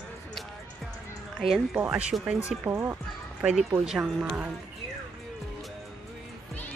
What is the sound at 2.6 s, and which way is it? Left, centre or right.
Speech, right.